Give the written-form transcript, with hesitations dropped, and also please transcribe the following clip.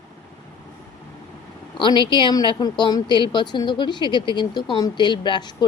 অনেকেই আমরা এখন কম তেল পছন্দ করি, সেক্ষেত্রে কিন্তু কম তেল ব্রাশ করে।